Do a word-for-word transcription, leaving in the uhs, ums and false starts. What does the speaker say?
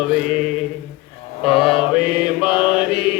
Ave Maria.